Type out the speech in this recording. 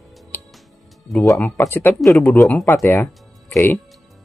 24 sih, tapi 2024 ya. Oke.